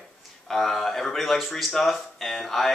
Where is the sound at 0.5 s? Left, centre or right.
Centre.